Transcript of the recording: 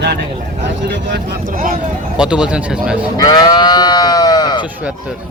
কত বলছেন শেষ ম্যাচ? 174।